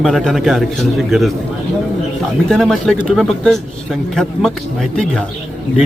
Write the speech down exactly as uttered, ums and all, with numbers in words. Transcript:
मराठ्यांना काही आरक्षणाची गरज नाही. आम्ही त्यांना म्हटलं की तुम्ही फक्त संख्यात्मक माहिती घ्या.